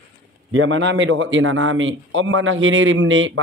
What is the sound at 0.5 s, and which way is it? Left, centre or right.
A man's voice, right.